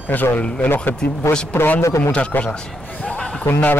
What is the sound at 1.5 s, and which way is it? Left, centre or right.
Speech, left.